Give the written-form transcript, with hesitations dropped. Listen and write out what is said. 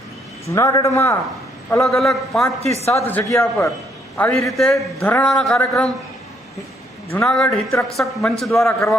જુનાગઢમાં અલગ અલગ 5થી 7 જગ્યા પર આવી રીતે ધરણાના કાર્યક્રમ જુનાગઢ હિતરક્ષક મંચ દ્વારા કરવા.